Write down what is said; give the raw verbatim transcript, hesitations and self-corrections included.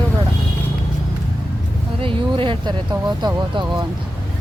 ಬೇಡ. ಆದರೆ ಇವ್ರು ಹೇಳ್ತಾರೆ ತಗೋ ತಗೋ ತಗೋ ಅಂತ.